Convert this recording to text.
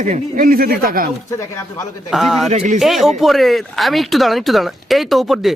এই নিচের দিক তাকান। উঠছে দেখেন আপনি ভালো করে দেখেন। আচ্ছা, এই উপরে আমি একটু দাঁড়ান, একটু দাঁড়ান, এই তো উপর দিয়ে।